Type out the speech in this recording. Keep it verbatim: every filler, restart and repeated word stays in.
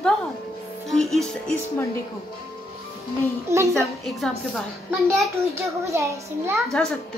बाद कि इस इस मंडे को नहीं, एग्जाम एग्जाम के बाद। मंडे या ट्यूसडे को भी जाए शिमला। जा सकते।